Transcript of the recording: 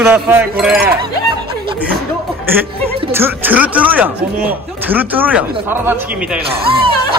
ください、これ。え、トゥルトゥルやん。このトゥルトゥルやん。サラダチキンみたいな。